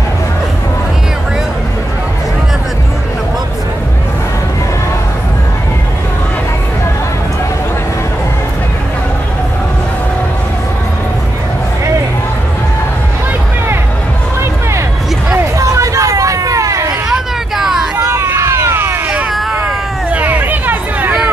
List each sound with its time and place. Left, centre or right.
15.5 s hubbub: right
17.1 s vehicle: centre
17.9 s vehicle: right
19.5 s hubbub: right